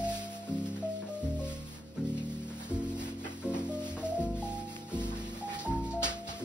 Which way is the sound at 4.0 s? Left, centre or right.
Centre.